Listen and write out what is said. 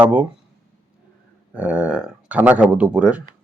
খাবো, খানা খাবো দুপুরের।